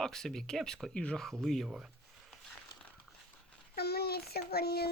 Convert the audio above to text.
Так собі кепсько і жахливо. А мені сьогодні.